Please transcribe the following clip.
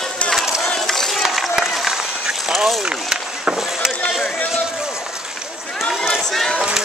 Oh.